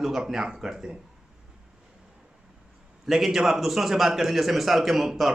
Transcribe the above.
लोग अपने आप को करते हैं। लेकिन जब आप दूसरों से बात करते हैं, जैसे मिसाल के तौर।